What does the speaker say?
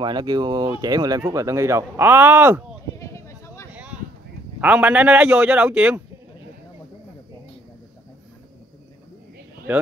Mà nó kêu trễ 15 phút là tao nghi rồi. Không, bên đấy nó đá vô cho đâu chuyện.